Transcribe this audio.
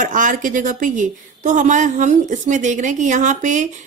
और आर के जगह पे ये। तो हम इसमें देख रहे हैं कि यहाँ पे।